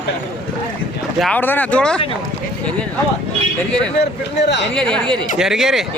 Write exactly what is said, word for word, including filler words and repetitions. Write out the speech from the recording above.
ಯಾವ್ದನ ಎತ್ತುಗಳು? ಯರ್ಗೇರಿ.